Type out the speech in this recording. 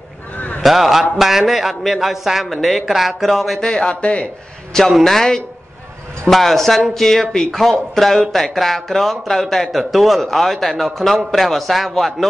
តើអត់បានទេ អត់មានឲ្យសាមណេរក្រាលក្រងអីទេ អត់ទេ។ ចំណែកបើសិនជាភិក្ខុត្រូវតែក្រាលក្រង ត្រូវតែទទួលឲ្យតែនៅក្នុងព្រះវស្សាវត្តនោះ។